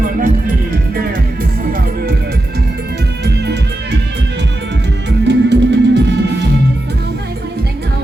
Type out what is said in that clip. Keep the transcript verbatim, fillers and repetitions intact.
รักดีแก้มสกาวเดือน สาวได้ไปแต่เงา